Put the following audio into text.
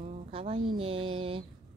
かわいいね。